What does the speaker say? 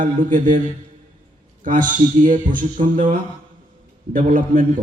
লোকেদের কাজ শিখিয়ে প্রশিক্ষণ দেওয়া, ডেভেলপমেন্ট।